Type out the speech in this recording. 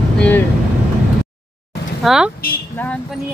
हा. लहानपणी.